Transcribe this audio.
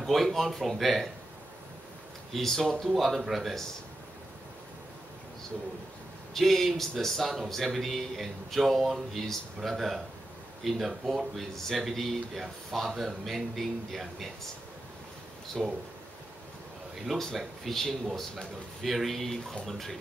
Going on from there, he saw two other brothers. So James, the son of Zebedee, and John, his brother, in the boat with Zebedee, their father, mending their nets. So it looks like fishing was like a very common trade.